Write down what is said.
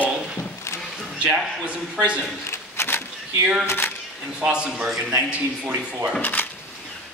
Old, Jack was imprisoned here in Flossenburg in 1944.